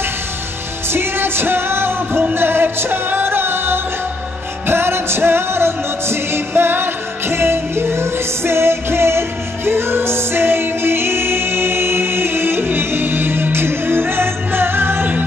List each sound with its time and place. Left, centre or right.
0.8 s music: right